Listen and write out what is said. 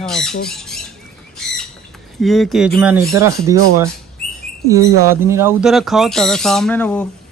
आपको ये केज मैंने इधर रख दिया हुआ है, ये याद नहीं रहा, उधर रखा होता था सामने ना वो।